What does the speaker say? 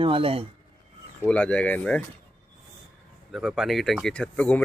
वाले हैं। फूल आ जाएगा इनमें। देखो पानी की टंकी छत पे घूम।